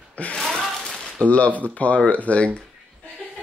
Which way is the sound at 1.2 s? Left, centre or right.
Left.